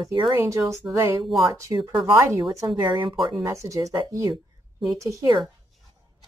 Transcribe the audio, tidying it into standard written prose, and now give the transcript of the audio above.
With your angels, they want to provide you with some very important messages that you need to hear.